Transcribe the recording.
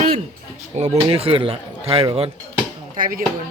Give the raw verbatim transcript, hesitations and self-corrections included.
ลื่น เราบ่มีคืนละถ่ายไปก่อน ถ่ายวิดีโอ.